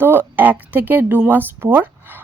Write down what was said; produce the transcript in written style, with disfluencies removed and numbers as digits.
1 থেকে 2 মাস পর।